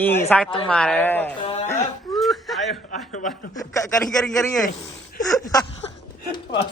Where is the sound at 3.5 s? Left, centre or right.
Centre.